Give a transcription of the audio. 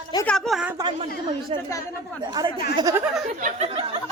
ए काकू, हा पान भविष्य. अरे.